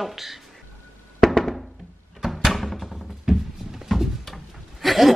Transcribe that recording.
Sjovt.